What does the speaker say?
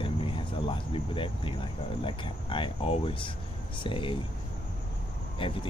I mean, it has a lot to do with everything. Like I always say, everything.